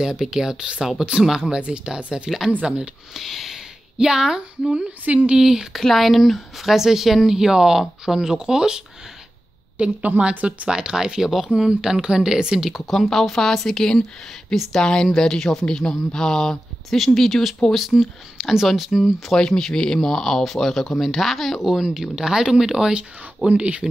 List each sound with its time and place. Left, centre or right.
0.0 s speech: centre
2.0 s speech: right
3.2 s a sound: centre
4.6 s a woman's voice: right
5.3 s speech: centre
5.8 s a woman's voice: centre
9.8 s a woman's voice: right
10.7 s speech: centre
12.7 s a woman's voice: centre
19.3 s speech: centre
22.9 s speech: right